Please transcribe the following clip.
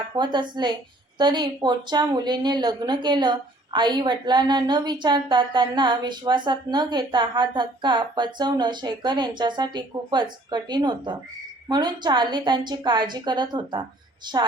दाखवत असले तरी पोटच्या मुलीने लग्न केलं, आई-वडिलांना न विचारता, त्यांना विश्वासात न घेता हा धक्का पचवणं शेखर यांच्यासाठी खूपच कठीण होतं. म्हणून चार्ली त्यांची काळजी करत होता.